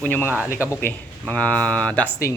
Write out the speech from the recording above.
Yung mga alikabok eh, mga dusting.